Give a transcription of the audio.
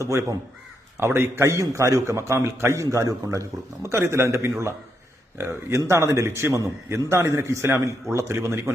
പോയപ്പം അവിടെ ഈ കൈയും കാലും ഒക്കെ, മക്കാമിൽ കൈയും കാലും ഒക്കെ ഉണ്ടാക്കി കൊടുക്കും. നമുക്കറിയത്തില്ല അതിന്റെ പിന്നിലുള്ള എന്താണ് അതിന്റെ ലക്ഷ്യമെന്നും എന്താണ് ഇതിനൊക്കെ ഇസ്ലാമിൽ ഉള്ള തെളിവെന്ന് എനിക്ക്.